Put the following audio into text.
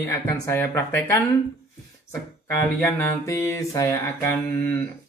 Akan saya praktekkan sekalian, nanti saya akan